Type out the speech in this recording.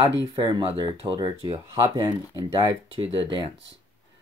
Fairy Mother told her to hop in and dive to the dance.